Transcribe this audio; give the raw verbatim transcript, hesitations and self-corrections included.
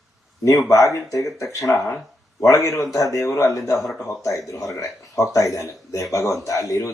ನೀವು ಬಾಗಿಲು ತೆಗೆದ ತಕ್ಷಣ ಒಳಗಿರುವಂತಹ ದೇವರು ಅಲ್ಲಿಂದ ಹೊರಟು ಹೋಗ್ತಾ ಇದ್ರು, ಹೊರಗಡೆ ಹೋಗ್ತಾ ಇದ್ದಾನೆ ದೇ ಭಗವಂತ. ಅಲ್ಲಿರುವ.